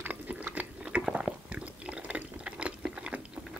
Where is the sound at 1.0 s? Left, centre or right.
Centre.